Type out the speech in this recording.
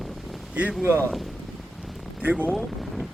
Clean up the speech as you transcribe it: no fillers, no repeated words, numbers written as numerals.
예부가 되고.